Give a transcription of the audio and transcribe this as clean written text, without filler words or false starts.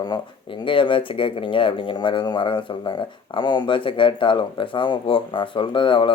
எங்கே என் பேச்சை கேட்குறீங்க அப்படிங்கிற மாதிரி வந்து மரகதம் சொல்கிறாங்க. ஆமாம், உன் பேச்சை கேட்டாலும் பேசாமல் போ, நான் சொல்கிறது அவ்வளோ.